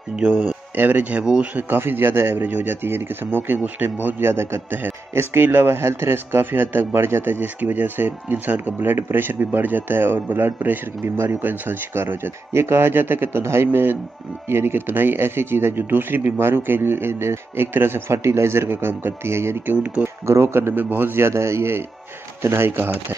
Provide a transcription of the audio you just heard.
जो एवरेज है वो उससे काफ़ी ज़्यादा एवरेज हो जाती है, यानी कि स्मोकिंग उस टाइम बहुत ज़्यादा करता है। इसके अलावा हेल्थ रिस्क काफ़ी हद तक बढ़ जाता है, जिसकी वजह से इंसान का ब्लड प्रेशर भी बढ़ जाता है और ब्लड प्रेशर की बीमारियों का इंसान शिकार हो जाता है। ये कहा जाता है कि तन्हाई में, यानी कि तन्हाई ऐसी चीज़ है जो दूसरी बीमारियों के लिए एक तरह से फर्टिलाइज़र का काम करती है, यानी कि उनको ग्रो करने में बहुत ज़्यादा ये तन्हाई का हाथ है।